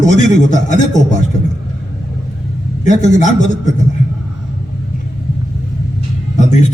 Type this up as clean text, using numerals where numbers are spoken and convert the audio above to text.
ಓದಿದ್ವಿ ಗೊತ್ತಾ, ಅದೇ ಕೋಪ ಅಷ್ಟೇ. ಯಾಕಂದ್ರೆ ನಾನು ಬದುಕ್ಬೇಕಲ್ಲ. ಅದು ಎಷ್ಟು.